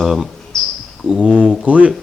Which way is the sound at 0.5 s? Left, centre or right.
Centre.